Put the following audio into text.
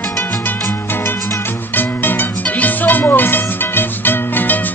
Y somos.